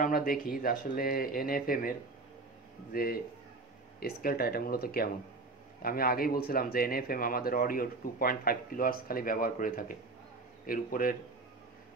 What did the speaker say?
আমরা দেখি যে আসলে এনএফএম এর যে স্কেলটা এটা মূলত কেমন। আমি আগেই বলছিলাম যে এনএফএম আমাদের অডিও 2.5 কিলোহার্টজ খালি ব্যবহার করে থাকে, এর উপরের।